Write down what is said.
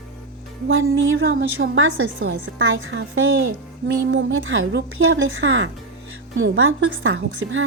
วันนี้เรามาชมบ้านสวยๆ สไตล์คาเฟ่ มีมุมให้ถ่ายรูปเพียบเลยค่ะ หมู่บ้านพฤกษา 65